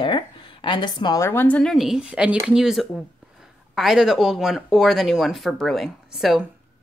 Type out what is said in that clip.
There, and the smaller ones underneath. And you can use either the old one or the new one for brewing. So.